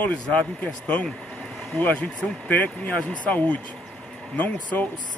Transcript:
Valorizado em questão por a gente ser um técnico em agente de saúde. Não sou.